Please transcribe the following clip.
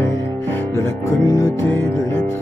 De la communauté de l'être.